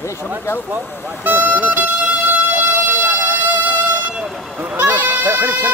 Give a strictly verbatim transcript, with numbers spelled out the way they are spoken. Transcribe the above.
Això, Miquel. Fèlix, Fèlix.